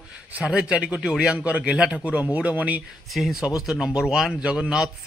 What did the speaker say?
4.5 କୋଟି ଓଡ଼ିଆଙ୍କର ଗେହ୍ଲା ଠାକୁର ମଉଡ଼ମଣି, ସେ ହିଁ ସମସ୍ତ ନମ୍ବର 1 ଜଗନ୍ନାଥ।